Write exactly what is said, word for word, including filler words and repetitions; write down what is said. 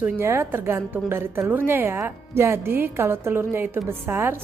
Susunya tergantung dari telurnya ya. Jadi kalau telurnya itu besar,